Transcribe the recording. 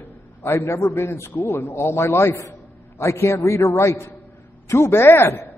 I've never been in school in all my life. I can't read or write. Too bad.